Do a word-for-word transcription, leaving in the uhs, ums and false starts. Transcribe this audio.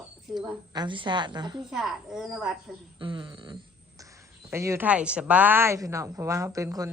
ชื่อว่า อภิชาติเนาะ อภิชาติเออนวัด อืม ไปอยู่ไทยสบายพี่น้องเพราะว่าเขาเป็นคน